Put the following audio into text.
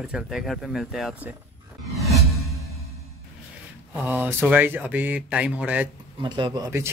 चलते हैं, घर पे मिलते हैं आपसे। सो गाइज अभी टाइम हो रहा है, मतलब अभी।